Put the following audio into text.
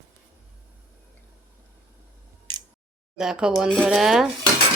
দেখো বন্ধুরা।